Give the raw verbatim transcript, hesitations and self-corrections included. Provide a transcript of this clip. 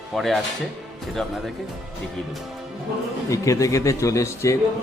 পরে আসছে, সেটা আপনাদেরকে দেখিয়ে দেবো। এই খেতে খেতে চলে এসছে।